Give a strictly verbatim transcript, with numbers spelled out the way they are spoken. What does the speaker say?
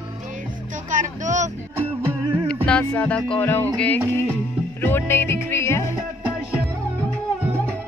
तो कर दो। इतना ज़्यादा कोहरा हो गया है कि रोड नहीं दिख रही है।